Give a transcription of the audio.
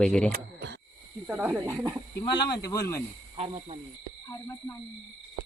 वगैरे. ती मला म्हणते बोल म्हणे. हार मत मानिए. हार मत मानिए.